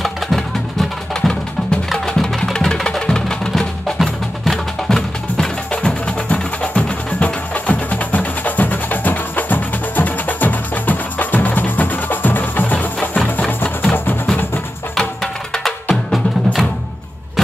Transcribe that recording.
(no speech)